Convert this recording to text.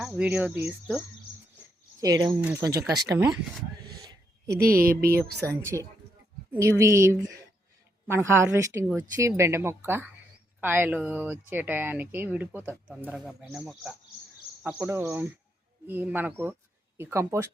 Video తీస్తూ చేయడం కొంచెం కష్టమే. ఇది బియ్యపు సంచి. ఇవి మనకు హార్వెస్టింగ్ వచ్చి బెండ మొక్క కాయలు వచ్చే టయానికి విడిపోతుంది తొందరగా బెండ మొక్క. అప్పుడు ఈ మనకు ఈ కంపోస్ట్.